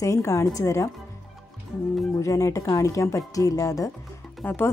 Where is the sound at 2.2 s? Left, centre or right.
Left.